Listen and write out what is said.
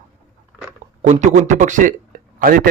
कोणते कोणते पक्षी आणि त्या.